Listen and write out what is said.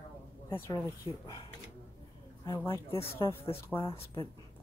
That's really cute. I like this stuff, this glass, but